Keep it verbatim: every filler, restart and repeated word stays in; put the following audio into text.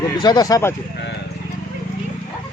বিষধর সাপ আছে। হ্যাঁ।